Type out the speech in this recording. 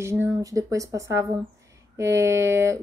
Onde depois passavam.